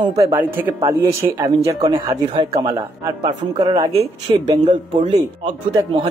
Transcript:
উপায় বাড়ি থেকে পালিয়ে সেই অ্যাভেঞ্জার কনে হাজির হয় কামালা। আর পারফর্ম করার আগে সেই বেঙ্গল পড়লেই অদ্ভুত এক।